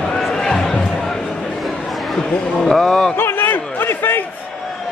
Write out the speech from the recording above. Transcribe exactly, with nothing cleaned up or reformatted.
Oh, Come on, Lou! On your feet!